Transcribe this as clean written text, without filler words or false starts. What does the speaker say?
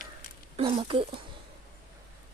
നമുക്ക്.